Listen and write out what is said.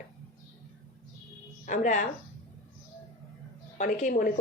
আমরা অনেকেই মনে